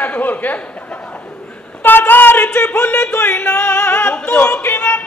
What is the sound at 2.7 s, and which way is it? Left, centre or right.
Music, left.